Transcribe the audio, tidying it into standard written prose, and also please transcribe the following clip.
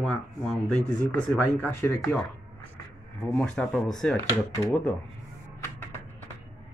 Um dentezinho que você vai encaixar ele aqui, ó. Vou mostrar pra você, ó. Tira todo, ó.